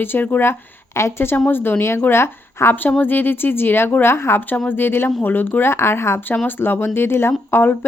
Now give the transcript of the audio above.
মরিচের গুঁড়া, 1 চা চামচ ধনিয়া গুঁড়া, হাফ চামচ দিয়ে দিচ্ছি জিরা গুঁড়া, হাফ চামচ দিয়ে দিলাম হলুদ গুঁড়া আর হাফ চামচ লবণ দিয়ে দিলাম। অল্প।